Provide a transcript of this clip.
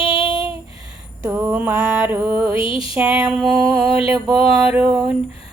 তোমার ওই শ্যামল বরণ।